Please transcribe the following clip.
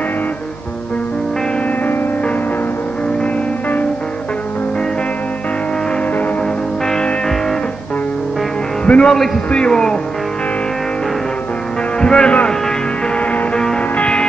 It's been lovely to see you all. Thank you very much.